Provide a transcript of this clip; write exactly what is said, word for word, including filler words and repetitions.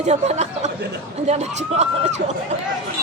Andiyan na. Andiyan na. Chua. Chua.